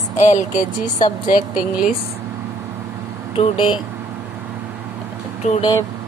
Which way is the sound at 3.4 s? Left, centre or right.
Centre.